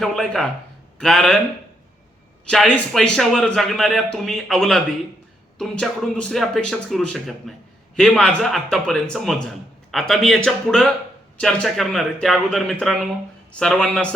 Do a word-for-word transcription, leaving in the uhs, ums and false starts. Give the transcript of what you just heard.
ठेवलाय का? कारण चाळीस पैशावर जगणाऱ्या तुम्ही अवलादी, तुमच्याकडून दुसरी अपेक्षाच करू शकत नाही. हे माझं आतापर्यंतचं मत झालं. आता मी याच्या पुढं चर्चा करणार आहे. त्या अगोदर मित्रांनो, सर्वांना.